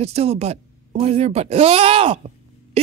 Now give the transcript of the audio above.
It's still a butt. Why is there a butt? Oh!